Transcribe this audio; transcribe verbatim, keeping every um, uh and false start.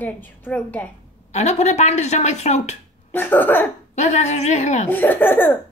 Throat it. I don't put a bandage on my throat. That is ridiculous.